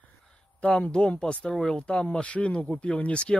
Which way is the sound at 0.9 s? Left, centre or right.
Centre.